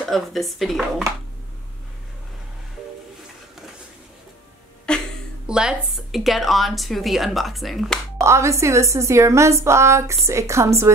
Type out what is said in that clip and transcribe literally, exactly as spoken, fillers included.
Of this video. Let's get on to the unboxing. Obviously, this is the Hermes box. It comes with